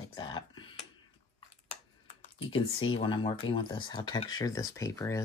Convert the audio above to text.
Like that. You can see when I'm working with this how textured this paper